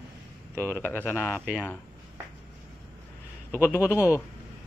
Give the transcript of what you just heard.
Tuh, dekat ke sana HP-nya. Tunggu, tunggu, tunggu.